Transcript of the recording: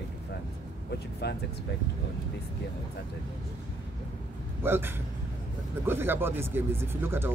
To fans, what should fans expect on this game on Saturday? Well, the good thing about this game is if you look at our